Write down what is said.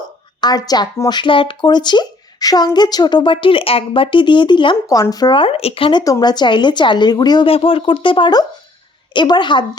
আর chaat masala add করেছি। সঙ্গে ছোটো বাটির এক বাটি দিয়ে দিলাম কর্নফ্লাওয়ার। এখানে তোমরা চাইলে চালের গুঁড়িও ব্যবহার করতে পারো। এবার হাত